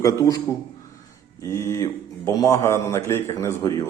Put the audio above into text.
Катушку, і бумага на наклейках не згоріла.